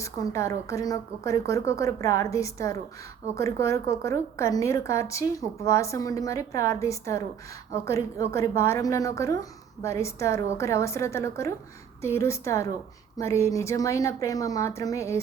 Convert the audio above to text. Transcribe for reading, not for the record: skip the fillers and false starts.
చూసుకుంటారు. ఒకరి కొరకు ఒకరు ప్రార్థిస్తారు. ఒకరి కొరకు ఒకరు కన్నీరు కార్చి ఉపవాసం ఉండి మరి ప్రార్థిస్తారు. ఒకరి ఒకరి భారములను ఒకరు భరిస్తారు. ఒకరి అవసరతలు ఒకరు తీరుస్తారు. మరి నిజమైన ప్రేమ మాత్రమే.